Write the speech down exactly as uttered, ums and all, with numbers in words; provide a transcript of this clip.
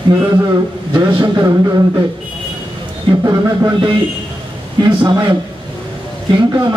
ఈరోజు జయశంకర్ ఉండి ఉంటే ఇప్పుడున్నటువంటి ఈ సమయం ఇంకా.